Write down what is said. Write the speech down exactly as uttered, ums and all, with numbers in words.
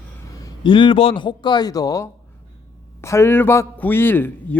일본 홋카이도 팔 박 구 일.